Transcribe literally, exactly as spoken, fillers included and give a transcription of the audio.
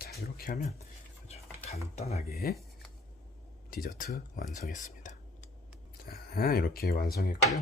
자, 이렇게 하면 아주 간단하게 디저트 완성했습니다. 자, 이렇게 완성했고요.